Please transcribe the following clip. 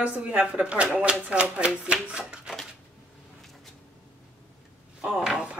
What else do we have for the partner want to tell Pisces? Oh,